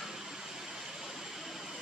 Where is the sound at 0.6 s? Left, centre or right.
Centre.